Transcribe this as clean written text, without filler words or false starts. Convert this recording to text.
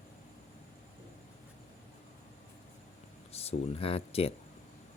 057